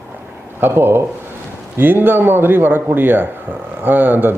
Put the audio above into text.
அப்போது இந்த மாதிரி வரக்கூடிய அந்த